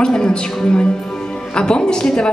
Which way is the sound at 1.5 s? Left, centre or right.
Left.